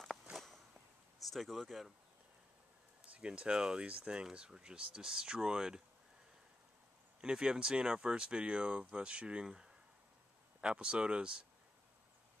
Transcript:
Let's take a look at them. As you can tell, these things were just destroyed. And if you haven't seen our first video of us shooting apple sodas,